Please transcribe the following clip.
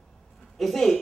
You see.